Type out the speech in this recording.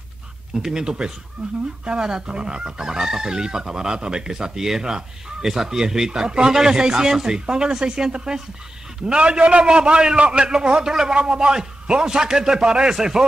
Un 500 pesos. Está barato. Está barata, Felipa, está barata. Ve que esa tierra, esa tierrita. Pues póngale 600, sí. Póngale 600 pesos. No, yo le voy a dar, nosotros le vamos a dar. Fonsa, ¿qué te parece, Fonsa?